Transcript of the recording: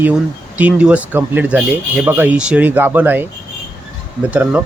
येऊन 3 दिवस कंप्लीट झाले. हे बघा, ही शेळी गाभण आहे मित्रांनो.